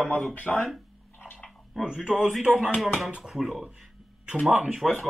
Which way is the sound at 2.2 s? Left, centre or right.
Right.